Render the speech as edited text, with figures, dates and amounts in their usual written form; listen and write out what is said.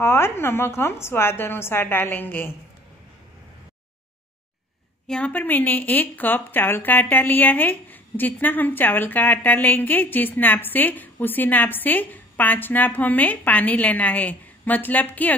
और नमक हम स्वाद अनुसार डालेंगे। यहाँ पर मैंने 1 कप चावल का आटा लिया है। जितना हम चावल का आटा लेंगे जिस नाप से, उसी नाप से 5 नाप हमें पानी लेना है। मतलब कि।